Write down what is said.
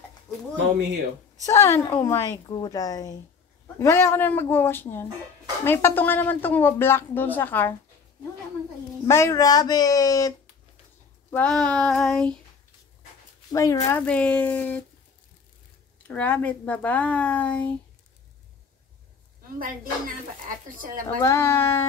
Ubod. Ma, umihi oh. Saan? Oh my gulay. Di ba ako na magwawash niyan? May patungan naman tong black doon sa car. Wala man kayo. Bye, rabbit! Bye! Bye, rabbit! Rabbit, bye-bye! Ang balde na ato sa labas. Bye-bye!